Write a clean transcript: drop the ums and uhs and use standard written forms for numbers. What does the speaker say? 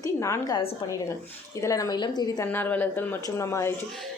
4 அரசு பணியிடங்கள். இதில் நம்ம இல்லம் தேடி தன்னார்வலர்கள் மற்றும் நம்ம.